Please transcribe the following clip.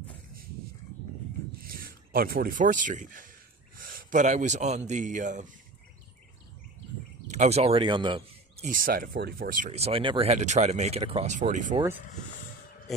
On 44th Street. But I was already on the east side of 44th Street, so I never had to try to make it across 44th.